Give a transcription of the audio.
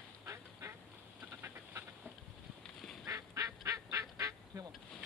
Kill him.